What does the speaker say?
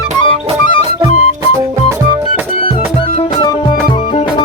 (no speech)